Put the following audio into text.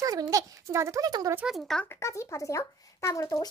채워지고 있는데 진짜 완전 터질 정도로 채워지니까 끝까지 봐주세요. 다음으로 또.